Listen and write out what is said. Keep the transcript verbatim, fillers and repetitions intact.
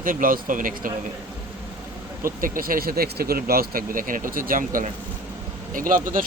Blouse পাবেন extra পাবে, প্রত্যেকটা শাড়ির সাথে এক্সট্রা করে ব্লাউজ থাকবে। দেখেন, এটা হচ্ছে জাম কালার। এগুলো আপনাদের।